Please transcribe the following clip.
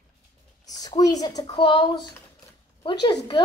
Squeeze it to close, which is good.